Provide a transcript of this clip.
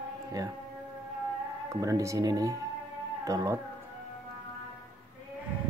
Ya. Kemudian di sini nih download.